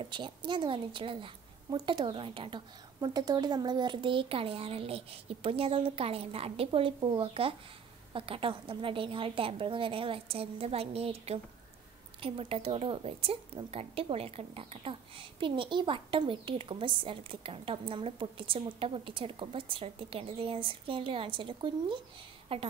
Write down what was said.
ചെയ്യാം. ഞാൻ വന്നിട്ടുള്ളതാണ് മുട്ടത്തോടുമായിട്ടാണ് കേട്ടോ. മുട്ടത്തോട് നമ്മൾ വെറുതെ കളയാറല്ലേ, ഇപ്പോൾ ഞാൻ അതൊന്നും കളയണ്ട, അടിപൊളി പൂവൊക്കെ വെക്കാം കേട്ടോ. നമ്മുടെ ഡൈനിങ് ഹാൾ ടേബിൾ ഇങ്ങനെ വെച്ചാൽ എന്ത് ഭംഗിയായിരിക്കും. ഈ മുട്ടത്തോട് വെച്ച് നമുക്ക് അടിപൊളിയൊക്കെ ഉണ്ടാക്കാം കേട്ടോ. പിന്നെ ഈ വട്ടം വെട്ടിയെടുക്കുമ്പോൾ ശ്രദ്ധിക്കണം കേട്ടോ. നമ്മൾ മുട്ട പൊട്ടിച്ചെടുക്കുമ്പോൾ ശ്രദ്ധിക്കേണ്ടത്, ഞാൻ സ്ക്രീനിൽ കാണിച്ചിട്ട് കുഞ്ഞ് കേട്ടോ.